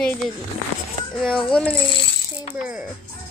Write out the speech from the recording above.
Eliminated chamber.